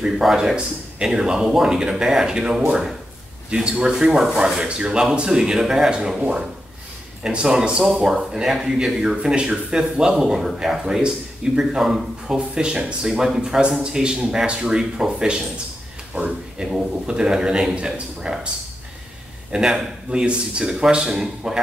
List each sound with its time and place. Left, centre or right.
0.0 s speech: centre
7.2 s speech: centre
10.8 s speech: centre
19.5 s speech: centre